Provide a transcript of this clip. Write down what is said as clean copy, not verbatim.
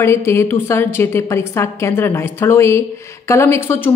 પડે તે હેતુસર જે તે પરીક્ષા કેન્દ્રના સ્થળોએ કલમ 144.